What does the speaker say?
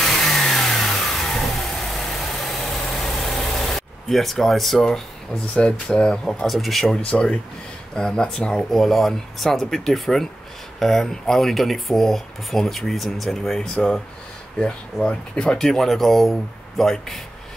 Yes guys, so as I said, as I've just showed you, sorry, that's now all on. It sounds a bit different. I only done it for performance reasons anyway, so yeah, like if I did want to go like